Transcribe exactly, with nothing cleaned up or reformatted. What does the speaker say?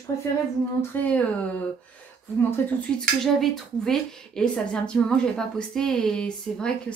Je préférais vous montrer, euh, vous montrer tout de suite ce que j'avais trouvé. Et ça faisait un petit moment que je n'avais pas posté et c'est vrai que